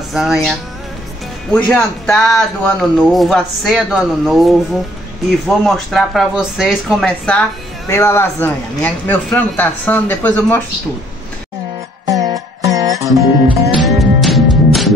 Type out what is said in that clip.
Lasanha, o jantar do ano novo, a ceia do ano novo, e vou mostrar pra vocês, começar pela lasanha. Meu frango tá assando, depois eu mostro tudo.